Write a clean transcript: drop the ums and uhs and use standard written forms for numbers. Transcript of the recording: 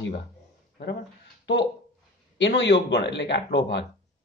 જીવા, બરાબર? તો એનો યોગગણ એટલે કે આટલો ભાગ.